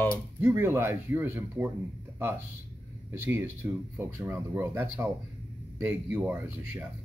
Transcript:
You realize you're as important to us as he is to folks around the world. That's how big you are as a chef.